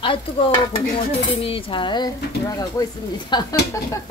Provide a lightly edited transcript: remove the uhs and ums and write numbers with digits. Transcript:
아, 뜨거워. 고등어 조림이 잘 돌아가고 있습니다.